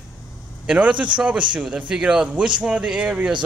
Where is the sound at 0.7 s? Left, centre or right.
Centre.